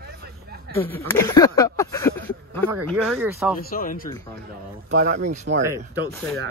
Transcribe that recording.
Motherfucker, you hurt yourself. You're so injury prone, John. By not being smart. Hey, don't say that.